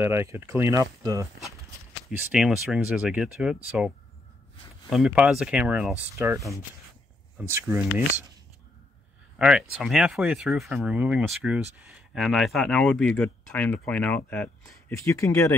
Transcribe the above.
That I could clean up these stainless rings as I get to it. So let me pause the camera and I'll start unscrewing these. All right, so I'm halfway through from removing the screws, and I thought now would be a good time to point out that if you can get